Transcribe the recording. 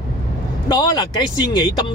Đó là cái suy nghĩ tâm.